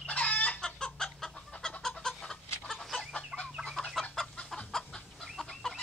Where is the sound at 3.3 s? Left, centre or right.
Right.